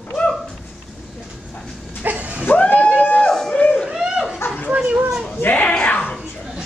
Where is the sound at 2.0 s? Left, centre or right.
Right.